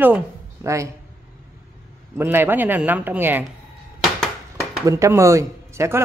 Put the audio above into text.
Luôn. Đây. Bình này bán cho anh em là 500 ngàn. Bình 110 sẽ có.